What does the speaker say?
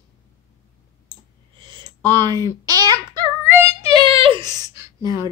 I'm amped the Now.